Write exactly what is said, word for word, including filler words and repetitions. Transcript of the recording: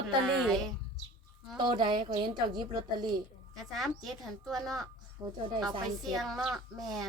ตเตอรี่ โตใดก็เห็นเจ้าหยิบลอตเตอรี่ กระสามเจ็ดหันตัวเนาะ โอ้เจ้าได้ เอาไป สามเจ็ด เสี่ยงเนาะแม่